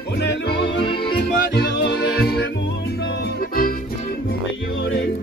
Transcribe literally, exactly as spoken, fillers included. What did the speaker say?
Con el último adiós de este mundo, no me llores.